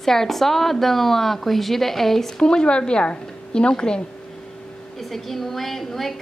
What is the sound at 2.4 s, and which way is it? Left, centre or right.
A woman's voice, left.